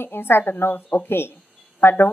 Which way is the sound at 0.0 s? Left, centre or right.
Left.